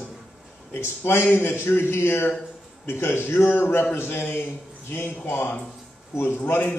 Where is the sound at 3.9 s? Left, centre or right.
Left.